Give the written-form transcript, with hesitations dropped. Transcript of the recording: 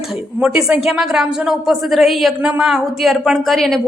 થયું. મોટી સંખ્યામાં ગ્રામજનો ઉપસ્થિત રહી યજ્ઞમાં આહુતિ અર્પણ કરી અને.